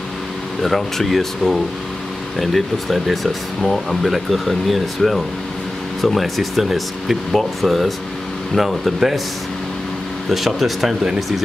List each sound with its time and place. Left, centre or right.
0.6 s speech: centre
10.3 s speech: centre